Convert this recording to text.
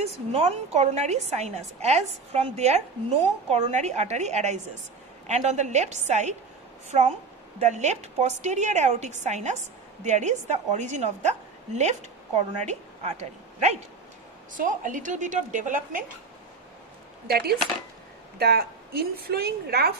Is non-coronary sinus, as from there no coronary artery arises. And on the left side, from the left posterior aortic sinus, there is the origin of the left coronary artery, right? So a little bit of development, that is the inflowing rough